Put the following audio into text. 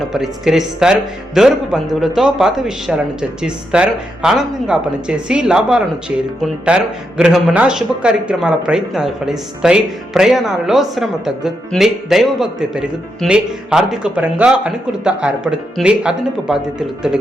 పరిష్కరిస్తారు. దూరపు బంధువులతో పాత విషయాలను చర్చిస్తారు. ఆనందంగా పనిచేసి లాభాలను చేరుకుంటారు. గృహమున శుభ కార్యక్రమాల ప్రయత్నాలు ఫలిస్తాయి. ప్రయాణాలలో శ్రమ తగ్గుతుంది. దైవభక్తి పెరుగుతుంది. ఆర్థిక పరంగా అనుకూలత ఏర్పడుతుంది. అదనపు బాధ్యతలు.